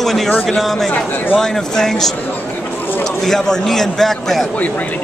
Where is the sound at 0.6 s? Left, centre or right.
Centre.